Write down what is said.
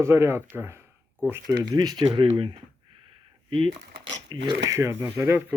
Зарядка коштує 200 гривень. І є ще одна зарядка.